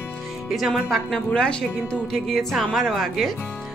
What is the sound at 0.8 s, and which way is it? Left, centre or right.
A woman's voice, centre.